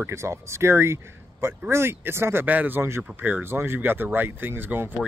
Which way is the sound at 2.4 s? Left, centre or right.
Right.